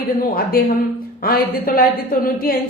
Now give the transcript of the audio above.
അദ്ദേഹം. 1995.